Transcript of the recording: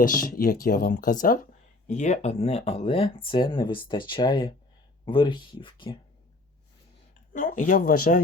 Ж, як я вам казав, є одне але, це не вистачає верхівки. Ну, я вважаю,